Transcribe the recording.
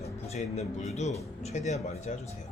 붓에 있는 물도 최대한 많이 짜주세요.